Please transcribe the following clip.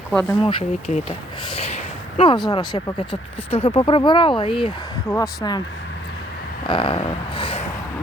Кладемо живі квіти. Ну, а зараз я поки тут трохи поприбирала і, власне,